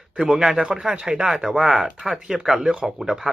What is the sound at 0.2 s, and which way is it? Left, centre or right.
Speech, centre.